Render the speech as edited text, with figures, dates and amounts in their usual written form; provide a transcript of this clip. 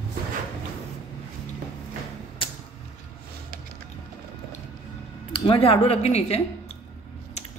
मैं झाड़ू रखी नीचे।